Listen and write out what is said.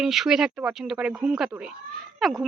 শুয়ে থাকতে পছন্দ করে, ঘুম কাতুরে। হ্যাঁ, ঘুম।